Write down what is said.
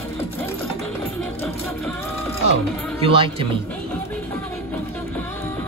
Oh, you lied to me.